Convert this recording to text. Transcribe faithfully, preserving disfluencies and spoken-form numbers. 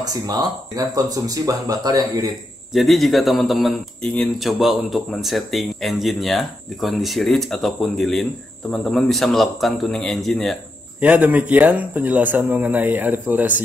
Maksimal dengan konsumsi bahan bakar yang irit. Jadi jika teman-teman ingin coba untuk men-setting engine-nya di kondisi rich ataupun di lean, teman-teman bisa melakukan tuning engine ya. Ya, demikian penjelasan mengenai air flow ratio.